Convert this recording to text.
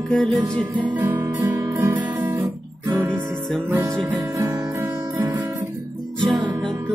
गरज है, थोड़ी सी समझ है, चाहत।